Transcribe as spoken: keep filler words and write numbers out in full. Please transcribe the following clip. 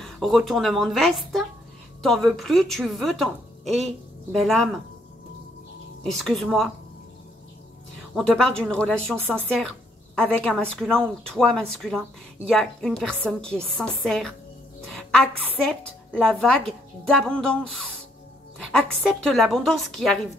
Retournement de veste, t'en veux plus, tu veux t'en... Et, belle âme, excuse-moi, on te parle d'une relation sincère avec un masculin ou toi masculin. Il y a une personne qui est sincère. Accepte la vague d'abondance. Accepte l'abondance qui arrive.